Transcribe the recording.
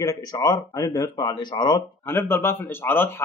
لك اشعار. هنبدا ندخل على الإشعارات، هنفضل بقى في الإشعارات.